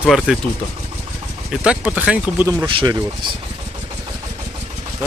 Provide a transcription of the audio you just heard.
Четвертий тут. І так потихеньку будемо розширюватися.